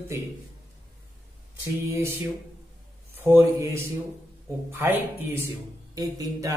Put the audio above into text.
3 ESU, 4 ESU ও 5 ESU এই তিনটা।